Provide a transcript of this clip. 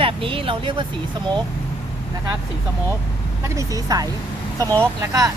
แบบนี้เราเรียกว่าสี smoke นะครับ สี smoke ก็จะมีสีใส smoke แล้วก็